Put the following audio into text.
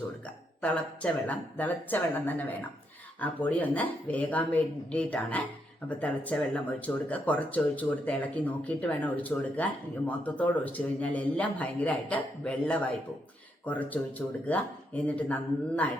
കൊടുക്കുക. തിളച്ച വെള്ളം തന്നെ വേണം. ആ പൊടി ഒന്ന് വേകാൻ വേണ്ടിയിട്ടാണ്. അപ്പോൾ തിളച്ച വെള്ളം ഒഴിച്ചു കൊടുക്കുക. കുറച്ച് ഒഴിച്ചു കൊടുത്ത് ഇളക്കി നോക്കിയിട്ട് വേണം ഒഴിച്ചു കൊടുക്കുക. മൊത്തത്തോട് ഒഴിച്ചു കഴിഞ്ഞാൽ എല്ലാം ഭയങ്കരമായിട്ട് വെള്ളമായി പോകും. കുറച്ചൊഴിച്ചു കൊടുക്കുക. എന്നിട്ട് നന്നായിട്ട്.